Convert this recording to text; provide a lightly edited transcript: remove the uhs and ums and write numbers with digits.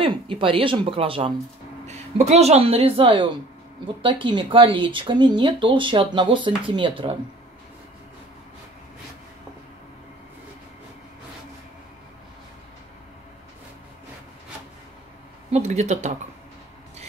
И порежем баклажан. Баклажан нарезаю вот такими колечками, не толще 1 сантиметра. Вот где-то так.